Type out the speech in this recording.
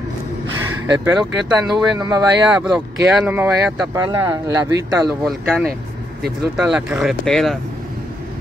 Espero que esta nube no me vaya a bloquear, no me vaya a tapar la vista a los volcanes. Disfruta la carretera.